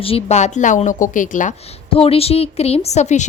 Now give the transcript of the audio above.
अजिबात लावू नको केकला, थोडीशी क्रीम सफिशियंट.